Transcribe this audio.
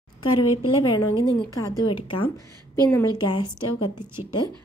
കറിവേപ്പില വേണമെങ്കിൽ നിങ്ങൾക്ക് അതും എടുക്കാം. പിന്നെ നമ്മൾ ഗ്യാസ് സ്റ്റവ് കത്തിച്ചിട്ട്